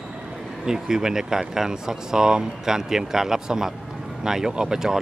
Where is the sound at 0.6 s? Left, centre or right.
Centre.